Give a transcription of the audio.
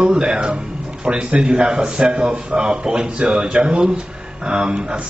For instance, you have a set of points yellow, a